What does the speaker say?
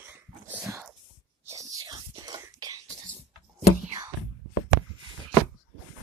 So, just get into this video.